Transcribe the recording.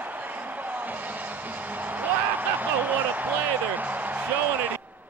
Wow, what a play. They're showing it.